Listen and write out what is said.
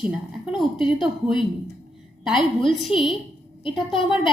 না, এখনো উত্তেজিত হইনি, তাই বলছি এটা তো আমার।